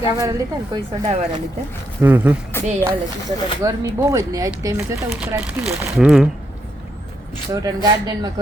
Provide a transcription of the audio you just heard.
વાળા લીધા ને કોઈ સડાવાળા લીધા. હમ હમ બે હાલે છે. તો ગરમી બહુ જ ને આજ ટાઈમે જતા ઉકળાટ થયો. તો ગાર્ડનમાં.